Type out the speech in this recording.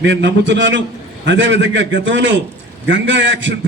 నేను నమ్ముతున్నాను. అదేవిధంగా గతంలో గంగా యాక్షన్.